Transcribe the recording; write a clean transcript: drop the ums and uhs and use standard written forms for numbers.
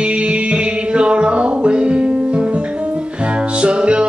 Not always. Sun.